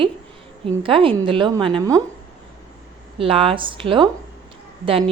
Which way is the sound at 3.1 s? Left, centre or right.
Right.